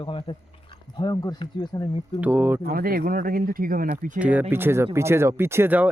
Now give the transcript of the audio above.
এরকম একটা ভয়ঙ্কর সিচুয়েশনে মৃত্যুর তো আমাদের এগোনোটা কিন্তু ঠিক হবে না, পিছিয়ে ঠিক আছে, পিছিয়ে যাও, পিছিয়ে যাও, পিছিয়ে যাও।